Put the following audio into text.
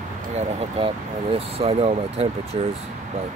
I got to hook up on this so I know my temperatures, but.